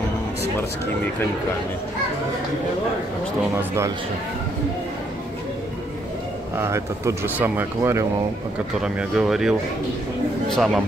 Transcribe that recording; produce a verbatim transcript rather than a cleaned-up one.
С морскими коньками. Так что у нас дальше? А, это тот же самый аквариум, о котором я говорил в самом